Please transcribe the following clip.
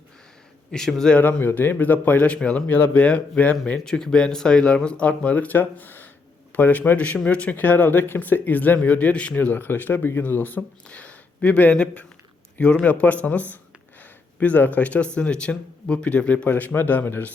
İşimize yaramıyor deyin. Biz de paylaşmayalım ya da beğenmeyin. Çünkü beğeni sayılarımız artmadıkça paylaşmayı düşünmüyor. Çünkü herhalde kimse izlemiyor diye düşünüyoruz arkadaşlar. Bilginiz olsun. Bir beğenip yorum yaparsanız biz de arkadaşlar sizin için bu PDF'leri paylaşmaya devam ederiz.